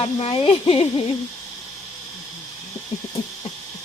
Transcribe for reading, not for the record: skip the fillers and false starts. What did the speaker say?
ไหม